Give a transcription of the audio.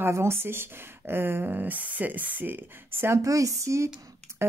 Avancer. C'est un peu ici.